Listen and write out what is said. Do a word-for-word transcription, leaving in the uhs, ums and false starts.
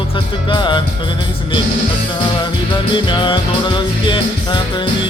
갔을까 너는 있으니 아침하와 기다리며 돌아가기에 사랑이.